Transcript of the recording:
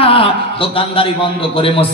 দোকানদারি বন্ধ করে।